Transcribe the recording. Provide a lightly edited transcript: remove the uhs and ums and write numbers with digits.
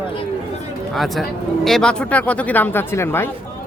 আচ্ছা, এই বাছুরটার কত কি দাম চাচ্ছিলেন ভাই?